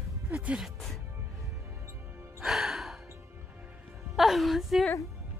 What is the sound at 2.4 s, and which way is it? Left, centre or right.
Music, centre.